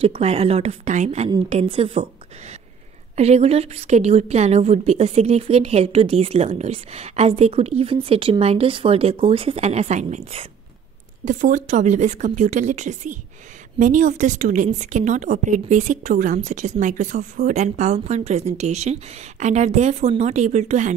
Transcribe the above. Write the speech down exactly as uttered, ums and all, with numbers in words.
Require a lot of time and intensive work. A regular schedule planner would be a significant help to these learners, as they could even set reminders for their courses and assignments. The fourth problem is computer literacy. Many of the students cannot operate basic programs such as Microsoft Word and PowerPoint presentation and are therefore not able to handle